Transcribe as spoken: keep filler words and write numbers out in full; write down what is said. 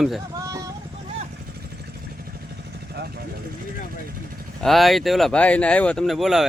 છે. હા, એ તો ઓલા ભાઈ ને આવ્યો, તમને બોલાવે.